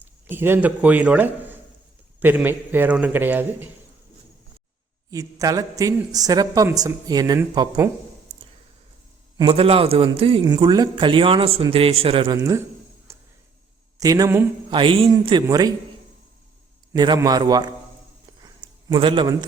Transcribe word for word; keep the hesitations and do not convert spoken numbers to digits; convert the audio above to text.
இது இந்த கோயிலோட பெருமை, வேற ஒன்றும் கிடையாது. இத்தலத்தின் சிறப்பம்சம் என்னன்னு பார்ப்போம். முதலாவது வந்து இங்குள்ள கல்யாண சுந்தரேஸ்வரர் வந்து தினமும் ஐந்து முறை நிறம் மாறுவார். முதல்ல வந்து.